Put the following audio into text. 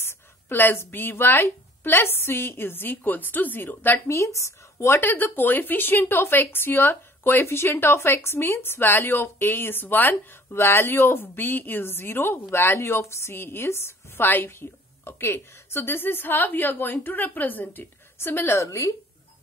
Plus by plus c is equals to 0. That means, what is the coefficient of x here? Coefficient of x means value of a is 1, value of b is 0, value of c is 5 here. Okay, so this is how we are going to represent it. Similarly,